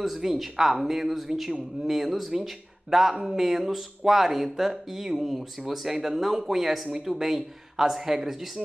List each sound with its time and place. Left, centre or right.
0.0 s speech: centre